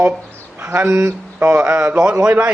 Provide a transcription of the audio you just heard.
พันต่อ100ไร่